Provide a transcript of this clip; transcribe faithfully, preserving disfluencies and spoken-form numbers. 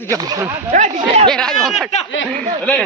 ए, राज.